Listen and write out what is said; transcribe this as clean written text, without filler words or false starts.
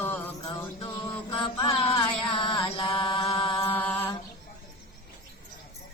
कौतुक पायाला.